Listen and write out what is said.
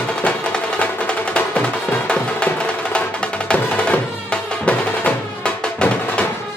(no speech)